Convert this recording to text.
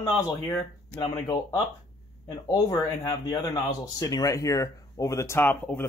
Nozzle here, then I'm going to go up and over and have the other nozzle sitting right here over the top, over the